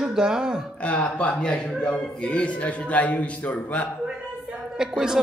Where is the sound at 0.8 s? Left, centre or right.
Left.